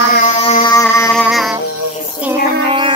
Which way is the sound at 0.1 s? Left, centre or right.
Left.